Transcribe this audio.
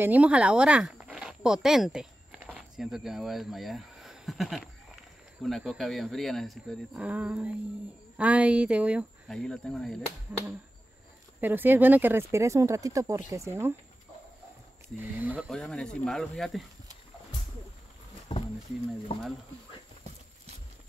Venimos a la hora potente. Siento que me voy a desmayar. Una coca bien fría necesito ahorita. Ay, ay, te voy yo. Allí la tengo en la hielera. Ah. Pero sí es bueno que respires un ratito porque si no. Sí, no, hoy amanecí malo, fíjate. Amanecí medio malo.